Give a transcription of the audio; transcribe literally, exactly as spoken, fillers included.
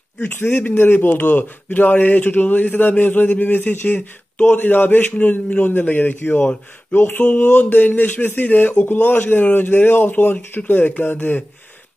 üç yüz elli bin lirayı buldu. Bir aileye çocuğunu liseden mezun edebilmesi için dört ila beş milyon, milyon lira gerekiyor. Yoksulluğun derinleşmesiyle okula aç giden öğrencilere hapsolan çocuklar eklendi.